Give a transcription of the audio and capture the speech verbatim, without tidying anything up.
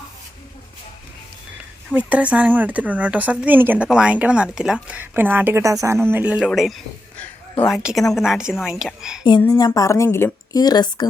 അപ്പോൾ ഇത്രയും സാധനങ്ങൾ എടുത്തിട്ടുണ്ട് കേട്ടോ. സത്യത്തിൽ എനിക്ക് എന്തൊക്കെ വാങ്ങിക്കണം എന്നറിയത്തില്ല. പിന്നെ നാട്ടിൽ കിട്ടാത്ത സാധനമൊന്നും ഇല്ലല്ലോ ഇവിടെ. ബാക്കിയൊക്കെ നമുക്ക് നാട്ടിൽ ചെന്ന് വാങ്ങിക്കാം എന്ന് ഞാൻ പറഞ്ഞെങ്കിലും ഈ റസ്ക്കും.